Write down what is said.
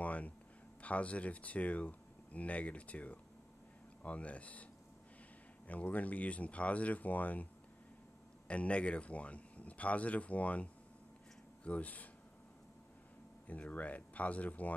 1, positive 2, negative 2 on this. And we're going to be using positive 1 and negative 1. Positive 1 goes in the red. Positive 1.